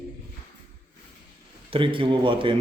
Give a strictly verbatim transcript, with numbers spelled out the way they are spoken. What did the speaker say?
три кіловати.